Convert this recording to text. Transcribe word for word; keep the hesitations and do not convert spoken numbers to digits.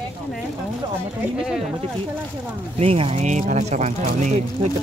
ใช่ไหม อ๋อจะออกมาตรงนี้ไม่ใช่เหรอเมื่อกี้ นี่ไงพระราชวังเขานี่ เพื่อจะ